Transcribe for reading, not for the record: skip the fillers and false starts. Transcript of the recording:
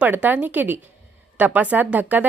पडताळणी केली. तपासात धक्कादायक.